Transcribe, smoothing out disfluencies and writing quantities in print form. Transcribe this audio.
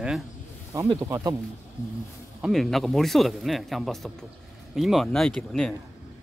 雨とか多分、雨なんか盛りそうだけどね、キャンバストップ。今はないけどね。